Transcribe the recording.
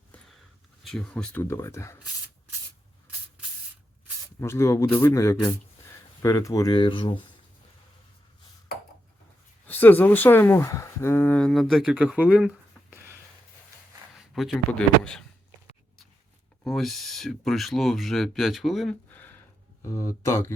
Чи ось тут давайте. Можливо, буде видно, як він перетворює іржу. Все, залишаємо на декілька хвилин. Потім подивимось. Ось пройшло вже 5 хвилин. Так,